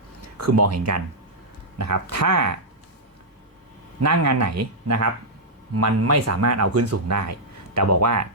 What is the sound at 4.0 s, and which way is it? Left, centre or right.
Speech, right.